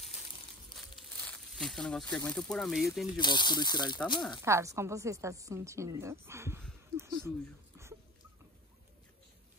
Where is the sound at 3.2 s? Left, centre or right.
Centre.